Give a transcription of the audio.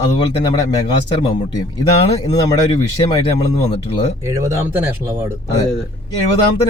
അതുപോലെ തന്നെ നമ്മുടെ മെഗാസ്റ്റാർ മമ്മൂട്ടിയും. ഇതാണ് ഇന്ന് നമ്മുടെ ഒരു വിഷയമായിട്ട് നമ്മളിന്ന് വന്നിട്ടുള്ളത്. 70ാമത്തെ നാഷണൽ അവാർഡ്. അതെ, 70ാമത്തെ.